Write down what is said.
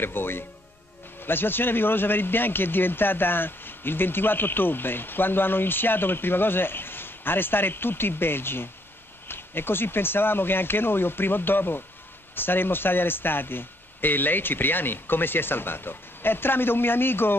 Per voi. La situazione pericolosa per i bianchi è diventata il 24 ottobre, quando hanno iniziato per prima cosa a arrestare tutti i belgi. E così pensavamo che anche noi, o prima o dopo, saremmo stati arrestati. E lei, Cipriani, come si è salvato? È tramite un mio amico.